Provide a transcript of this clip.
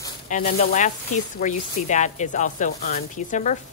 And then the last piece where you see that is also on piece number